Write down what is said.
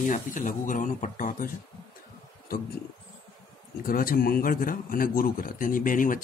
અહીંયા આપી છે, લઘુ ગ્રહોનો પટ્ટો આપ્યો છે. તો ગ્રહ છે મંગળ ગ્રહ અને ગુરુ ગ્રહ, તેની બેની વચ્ચે.